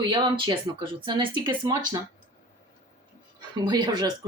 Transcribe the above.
Я вам чесно кажу, це настільки смачно, бо я вже.